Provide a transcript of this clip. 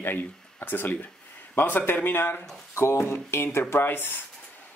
Hay acceso libre. Vamos a terminar con Enterprise.